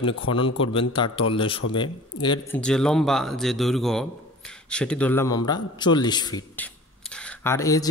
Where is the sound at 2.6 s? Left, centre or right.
Centre.